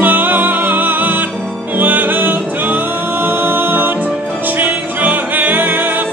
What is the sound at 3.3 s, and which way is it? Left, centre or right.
A capella, right.